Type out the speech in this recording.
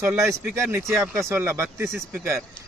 16 speaker, नीचे आपका 16, 32 speaker.